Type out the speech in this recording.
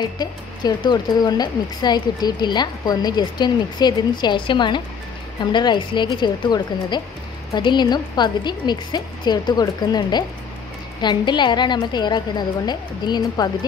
ആയിട്ട് ചേർത്ത് കൊടുത്തത് കൊണ്ട് മിക്സായി കിട്ടിയിട്ടില്ല. അപ്പോൾ ഒന്ന് ജസ്റ്റ് ഒന്ന് മിക്സ് ചെയ്തതിന് ശേഷമാണ് നമ്മുടെ റൈസിലേക്ക് ചേർത്ത് കൊടുക്കുന്നത്. അപ്പോൾ അതിൽ നിന്നും പകുതി മിക്സ് ചേർത്ത് കൊടുക്കുന്നുണ്ട്. രണ്ട് ലെയറാണ് നമ്മൾ തയ്യാറാക്കുന്നത്, അതുകൊണ്ട് ഇതിൽ നിന്നും പകുതി.